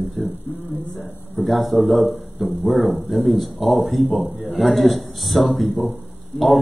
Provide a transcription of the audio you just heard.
Too. Exactly. For God so loved the world. That means all people, not just some people. All.